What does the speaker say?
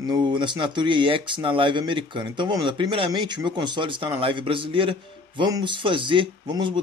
Na assinatura EAX na live americana. Então vamos lá. Primeiramente, o meu console está na live brasileira. Vamos mudar.